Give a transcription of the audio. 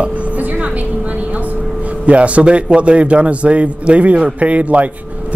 Because you're not making money elsewhere. Yeah, so what they've done is they've either paid like.